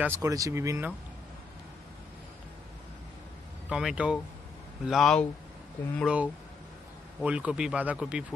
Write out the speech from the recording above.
চাষ করেছি বিভিন্ন টমেটো, লাউ, কুমড়ো, ওলকপি, বাঁধাকপি, ফুল।